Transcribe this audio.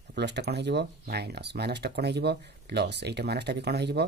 ପ୍ଲସ୍ଟା କ'ଣ ହେଇଯିବ? ମାଇନସ୍। ମାଇନସ୍ଟା କ'ଣ ହେଇଯିବ? ପ୍ଲସ୍। ଏଇଟା ମାଇନସ୍ଟା ବି କ'ଣ ହେଇଯିବ?